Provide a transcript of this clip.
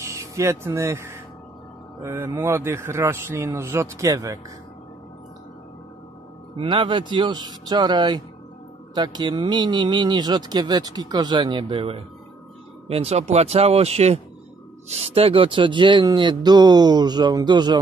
Świetnych młodych roślin rzodkiewek. Nawet już wczoraj takie mini, mini rzodkieweczki korzenie były. Więc opłacało się z tego codziennie dużą, dużą